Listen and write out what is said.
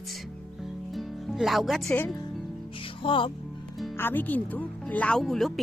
লাউ গাছের সব আমি কিন্তু লাউগুলো।